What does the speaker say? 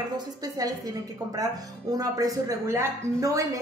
Dos especiales tienen que comprar uno a precio regular, no en